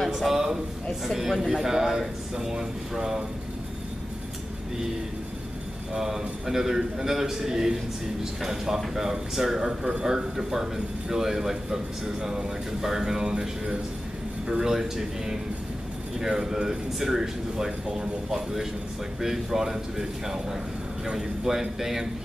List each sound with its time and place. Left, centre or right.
0.2 s a man's voice: centre
5.9 s a man's voice: centre